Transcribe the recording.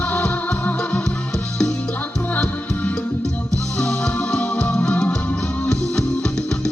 ที่รักมันเจ้าของ